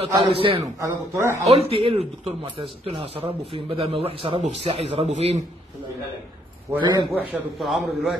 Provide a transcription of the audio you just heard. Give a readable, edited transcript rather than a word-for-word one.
يقطع لسانه. أنا كنت رايح. قلت إيه للدكتور معتز؟ قلت له هسربه فين؟ بدل ما يروح يسربه في الساحل يسربه فين؟ والعيب وحشة يا دكتور عمرو دلوقتي.